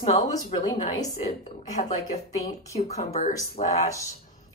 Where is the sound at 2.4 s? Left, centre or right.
Left.